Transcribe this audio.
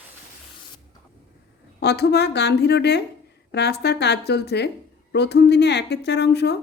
অথবা গান্ধী রোডে রাস্তার কাজ চলছে, প্রথম দিনে 1/4 অংশ।